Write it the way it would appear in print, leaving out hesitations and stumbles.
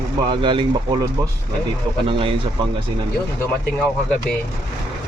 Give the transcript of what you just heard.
Ba galing Bacolod, boss? Nandito ka na ngayon sa Pangasinan. Yun, dumating ako kagabi.